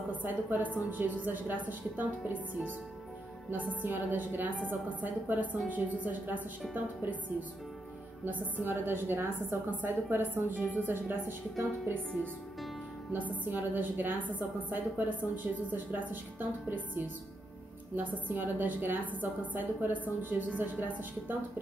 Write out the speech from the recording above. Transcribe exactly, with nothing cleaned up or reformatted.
Alcançai do coração de Jesus as graças que tanto preciso. Nossa Senhora das Graças, alcançai do coração de Jesus as graças que tanto preciso. Nossa Senhora das Graças, alcançai do coração de Jesus as graças que tanto preciso. Nossa Senhora das Graças, alcançai do coração de Jesus as graças que tanto preciso. Nossa Senhora das Graças, alcançai do coração de Jesus as graças que tanto preciso.